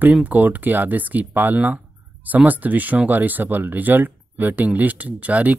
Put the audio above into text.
Supreme court के आदेश की पालना, समस्त विषयों का reshuffle result, waiting list जारी।